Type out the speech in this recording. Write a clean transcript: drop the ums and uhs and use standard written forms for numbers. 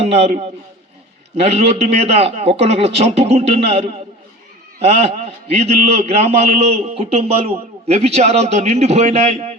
నడు రోడ్డు మీద ఒకరినొకరు చంపుకుంటున్నారు. వీధుల్లో, గ్రామాలలో కుటుంబాలు వ్యభిచారాలతో నిండిపోయినాయి.